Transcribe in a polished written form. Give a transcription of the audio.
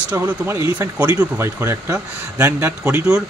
হলো তোমার elephant corridor provide করে একটা, দেন that corridor.